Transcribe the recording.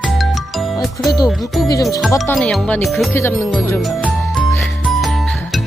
아니, 그래도 물고기 좀 잡았다는 양반이 그렇게 잡는 건 좀.